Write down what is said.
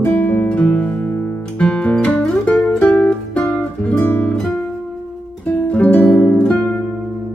(no speech)